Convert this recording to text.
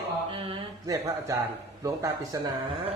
เรียกพระอาจารย์ หลวงตาปริศนา